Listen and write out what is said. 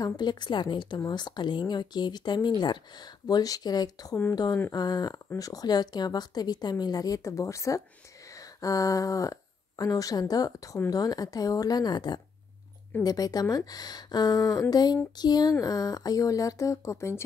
Komplekslarni iltimos qiling yoki vitaminlar bo'lishi kerak. Tuxumdon uxlayotgan vaqtda vitaminlar yetib borsa, ana o'shanda tuxumdon tayyorlanadi deb aytaman. Undan keyin ayollarda ko'pincha.